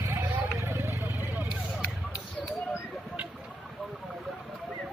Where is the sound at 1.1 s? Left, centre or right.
Right.